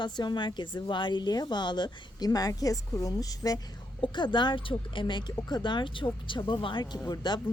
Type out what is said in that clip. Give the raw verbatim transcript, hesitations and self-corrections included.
Merkezi, valiliğe bağlı bir merkez kurulmuş ve o kadar çok emek, o kadar çok çaba var ki burada.